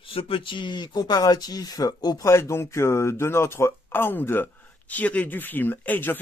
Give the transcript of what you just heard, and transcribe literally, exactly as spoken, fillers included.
Ce petit comparatif auprès donc de notre Hound tiré du film Age of.